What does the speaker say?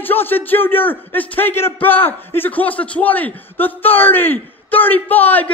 Johnson Jr. is taking it back. He's across the 20, the 30, 35.